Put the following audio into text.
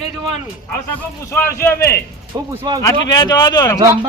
નહીં જોવાનું. હવે સરપંચ પૂછવા આવશે અમે. હું પૂછવા આવશો? આટલી બે જવા દો.